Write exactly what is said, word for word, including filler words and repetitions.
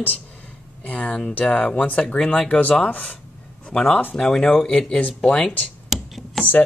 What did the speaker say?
And uh, once that green light goes off, went off, now we know it is blanked, set.